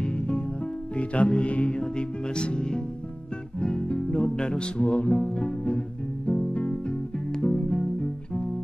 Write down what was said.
Vita mia, dimmi sì, non è un suono.